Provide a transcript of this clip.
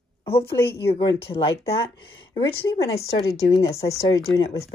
Hopefully you're going to like that. Originally, when I started doing this, I started doing it with